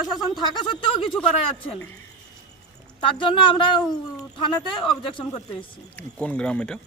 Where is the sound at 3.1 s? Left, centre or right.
Centre.